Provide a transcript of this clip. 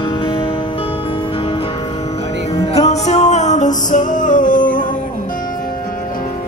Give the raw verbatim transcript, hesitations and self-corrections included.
Quand c'est un.